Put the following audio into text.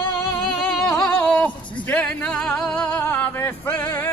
Llena de fe.